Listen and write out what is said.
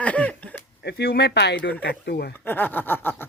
ไอฟิวไม่ไปโดนกักตัว